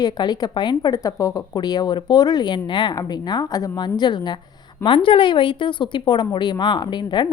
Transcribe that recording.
கழிக்க பயன்படுத்த போகக்கூடிய ஒரு பொருள் என்ன அப்படின்னா அது மஞ்சள்ங்க. மஞ்சளை வைத்து சுற்றி போட முடியுமா அப்படின்ற